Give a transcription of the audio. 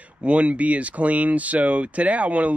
wouldn't be as clean. So today I want to